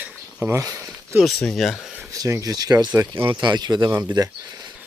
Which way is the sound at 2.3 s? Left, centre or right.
Right.